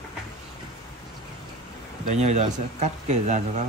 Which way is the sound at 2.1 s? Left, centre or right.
Right.